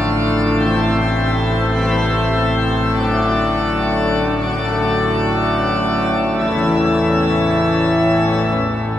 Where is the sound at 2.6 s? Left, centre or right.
Centre.